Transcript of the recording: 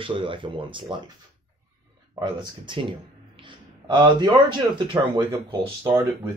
Like in one's life. All right, let's continue. The origin of the term wake-up call started with